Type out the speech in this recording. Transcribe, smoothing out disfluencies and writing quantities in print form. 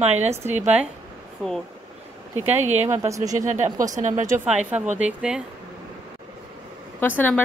-3/4। ठीक है, ये हमारे पास सोल्यूशन सेट है। अब क्वेश्चन नंबर जो 5 है वो देखते हैं। Question number